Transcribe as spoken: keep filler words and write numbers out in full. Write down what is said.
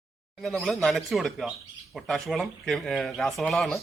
പിന്നെ നമ്മൾ നനച്ചു കൊടുക്കുക. പൊട്ടാഷ് വളം, കെ- ഏ, രാസവളമാണ്.